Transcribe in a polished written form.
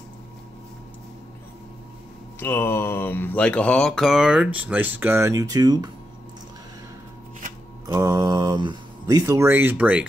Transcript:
Like a Hawk cards, nicest guy on YouTube. Lethal Rays break.